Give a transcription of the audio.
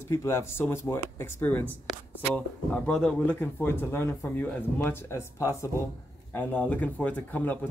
People have so much more experience. So, brother, we're looking forward to learning from you as much as possible, and looking forward to coming up with